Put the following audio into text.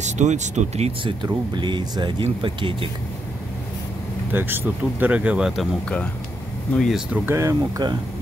Стоит 130 рублей за один пакетик. Так что тут дороговата мука. Но есть другая мука.